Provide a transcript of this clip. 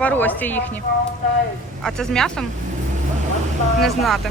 Рості їхні. А це з м'ясом? Не знати.